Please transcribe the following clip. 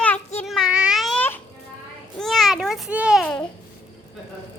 อยากกินไหม เนี่ยดูสิ